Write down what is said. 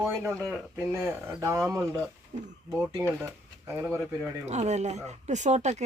Point ഉണ്ട്, പിന്നെ ഡാമുണ്ട്, ബോട്ടിംഗ് ഉണ്ട്, അങ്ങനെ കുറേ പരിപാടികളുണ്ട്. അതല്ലേ, റിസോർട്ടൊക്കെ.